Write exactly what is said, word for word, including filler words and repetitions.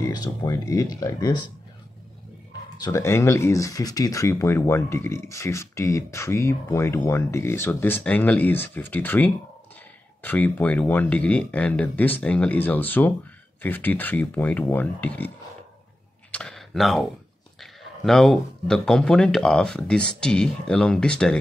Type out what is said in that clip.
So zero point eight like this. So the angle is fifty-three point one degree, fifty-three point one degree. So this angle is fifty-three, three point one degree, and this angle is also fifty-three point one degree. Now, now the component of this T along this direction.